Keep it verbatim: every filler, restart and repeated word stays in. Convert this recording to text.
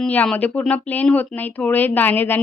यामध्ये पूर्ण प्लेन होत नाही, थोडे दाणे दाणे.